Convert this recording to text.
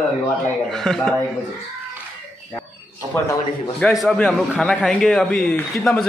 वाट लागेको 12-1 बजे। गाइस अभी हम लोग खाना खाएंगे। अभी कितना बजे?